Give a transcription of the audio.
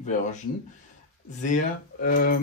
Version sehr